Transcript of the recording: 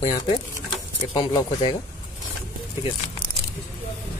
यहाँ पे ये पंप लॉक हो जाएगा, ठीक है।